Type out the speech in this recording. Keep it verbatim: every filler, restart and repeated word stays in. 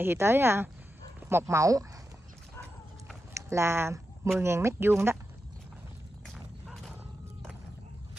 Thì tới một mẫu là mười nghìn mét vuông đó.